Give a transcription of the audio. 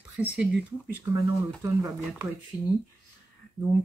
Pressée du tout, puisque maintenant l'automne va bientôt être fini. Donc,